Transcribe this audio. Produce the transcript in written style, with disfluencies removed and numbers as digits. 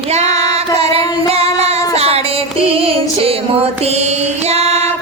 या करंड्याला 350 मोती या.